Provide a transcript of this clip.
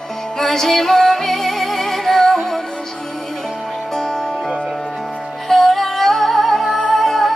Maji.